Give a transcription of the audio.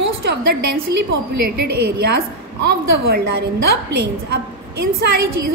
Most of the densely populated areas of the world are in the plains. अब इन सारी चीज़ों